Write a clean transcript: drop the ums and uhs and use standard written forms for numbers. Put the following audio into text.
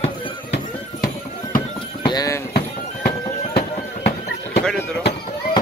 Vienen el féretro.